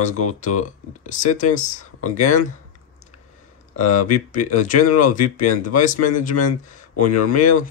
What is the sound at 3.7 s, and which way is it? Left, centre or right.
Speech, left.